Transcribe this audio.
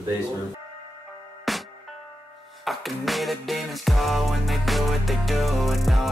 Basement. I can hear the demons call when they do what they do, and now.